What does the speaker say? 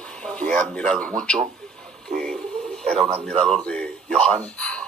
Que he admirado mucho, que era un admirador de Johan.